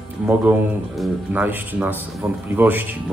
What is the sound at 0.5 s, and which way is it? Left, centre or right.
Speech, centre.